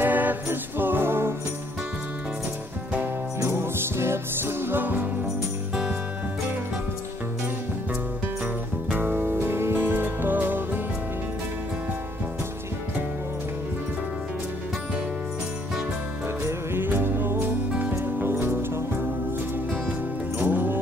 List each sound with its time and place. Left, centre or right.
0.0 s music: right
3.3 s music: right
8.9 s music: right
16.4 s music: right
19.7 s music: right